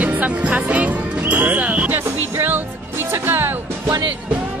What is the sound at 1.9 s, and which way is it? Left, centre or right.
Music, right.